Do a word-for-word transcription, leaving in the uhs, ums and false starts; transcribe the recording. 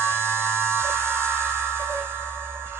(no speech)